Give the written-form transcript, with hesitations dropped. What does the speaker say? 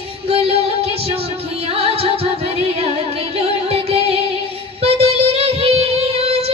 गुलों के शौकिया जो भंवरे आके लौट गए। बदल रही है आज।